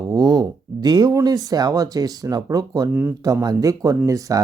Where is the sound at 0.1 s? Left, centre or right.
Right.